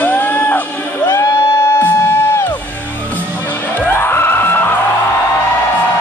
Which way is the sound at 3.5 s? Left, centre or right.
Left.